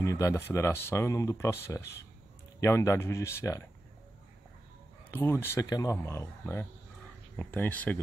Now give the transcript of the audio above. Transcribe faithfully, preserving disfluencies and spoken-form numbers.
Unidade da Federação e o número do processo. E a unidade judiciária. Tudo isso aqui é normal, né? Não tem segredo.